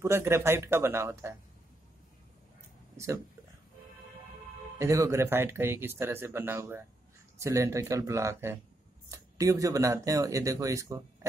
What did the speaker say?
पूरा ग्रेफाइट का बना होता है सब। ये देखो ग्रेफाइट का ये किस तरह से बना हुआ है, सिलेंड्रिकल ब्लॉक है। ट्यूब जो बनाते हैं ये देखो इसको।